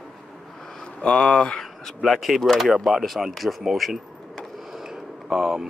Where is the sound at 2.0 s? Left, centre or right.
Centre.